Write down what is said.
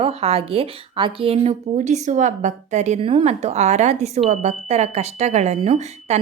ಹಾಗೆ ಆಕೆಯನ್ನು ಪೂಜಿಸುವ ಭಕ್ತರನ್ನು ಮತ್ತು ಆರಾಧಿಸುವ ಭಕ್ತರ ಕಷ್ಟಗಳನ್ನು.